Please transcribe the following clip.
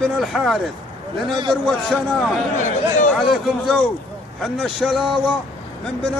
بن الحارث لنا ذروة سنام، عليكم زود حنا الشلاوة من بن.